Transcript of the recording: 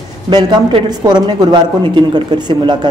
बेलगाम traders forum ने गुरुवार को नितिन गडकरी से मुलाकात।